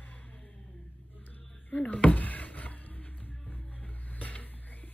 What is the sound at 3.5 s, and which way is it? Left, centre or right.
Music, left.